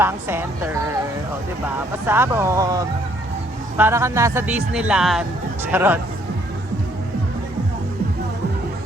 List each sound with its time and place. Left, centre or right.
0.0 s speech: centre